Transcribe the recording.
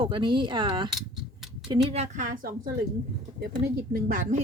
กอันนี้ ชนิดราคา2 สลึง เดี๋ยวพนักหยิบ1 บาทไม่ให้